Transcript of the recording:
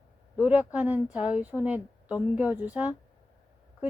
노력하는 자의 손에 넘겨주사 그.